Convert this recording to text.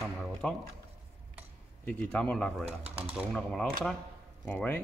Damos el botón y quitamos la rueda, tanto una como la otra. Como veis,